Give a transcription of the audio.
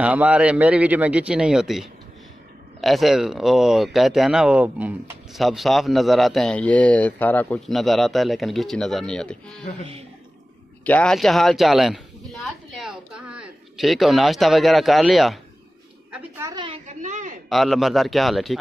हमारे मेरी वीडियो में गिची नहीं होती, ऐसे वो कहते हैं ना, वो सब साफ नज़र आते हैं, ये सारा कुछ नज़र आता है लेकिन गिची नज़र नहीं आती। क्या हाल चाल है? गिलास ले आओ, कहाँ है? ठीक हो, नाश्ता वगैरह कर लिया? अभी कर रहे हैं, करना है। और लंबरदार क्या हाल है? ठीक।